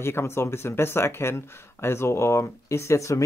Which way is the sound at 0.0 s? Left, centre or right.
Left.